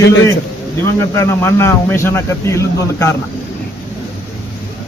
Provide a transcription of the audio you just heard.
ದಿವಂಗತ ನಮ್ಮ ಅಣ್ಣ ಉಮೇಶಣ್ಣ ಕತ್ತಿ ಇಲ್ಲದೊಂದು ಕಾರಣ.